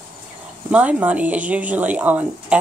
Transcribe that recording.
My money is usually on